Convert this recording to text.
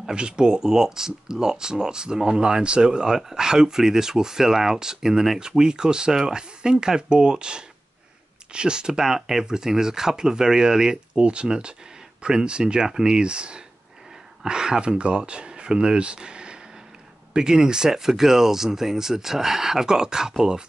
I've just bought lots, lots and lots of them online, so hopefully this will fill out in the next week or so. I think I've bought just about everything. There's a couple of very early alternate prints in Japanese I haven't got from those beginning set for girls and things that I've got a couple of.